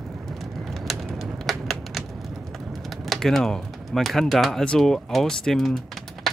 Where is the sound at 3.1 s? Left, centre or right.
Centre.